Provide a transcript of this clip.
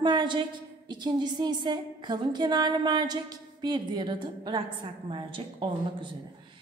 Mercek, ikincisi ise kalın kenarlı mercek, bir diğer adı ıraksak mercek olmak üzere.